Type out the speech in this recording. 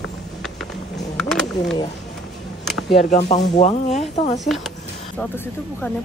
Ini gini ya, biar gampang buangnya, tau gak sih? Lotus itu bukannya.